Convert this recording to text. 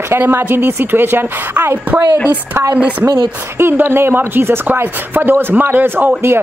Can imagine this situation. I pray this time, this minute, in the name of Jesus Christ, for those mothers out there.